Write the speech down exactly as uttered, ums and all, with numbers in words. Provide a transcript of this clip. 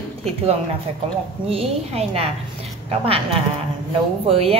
Thì thường là phải có mộc nhĩ hay là các bạn là nấu với.